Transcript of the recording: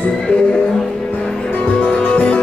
(no speech)